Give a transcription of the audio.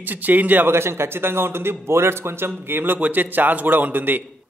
Change అయ్యే అవకాశం ఖచ్చితంగా ఉంటుంది. బౌలర్స్ కొంచెం గేమ్లోకి వచ్చే ఛాన్స్ కూడా ఉంటుంది.